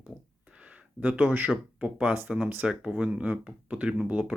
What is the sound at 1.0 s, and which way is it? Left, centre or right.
Speech, right.